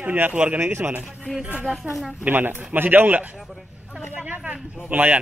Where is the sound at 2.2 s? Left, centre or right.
Right.